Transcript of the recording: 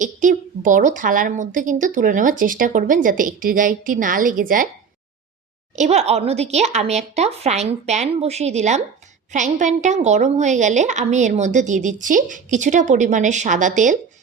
একটি বড় থালার মধ্যে কিন্তু তুলে নেওয়ার চেষ্টা করবেন, যাতে একটির গায়ে একটি না লেগে যায়। এবার অন্যদিকে আমি একটা ফ্রাইং প্যান বসিয়ে দিলাম। ফ্রাইং প্যানটা গরম হয়ে গেলে আমি এর মধ্যে দিয়ে দিচ্ছি কিছুটা পরিমাণে সাদা তেল।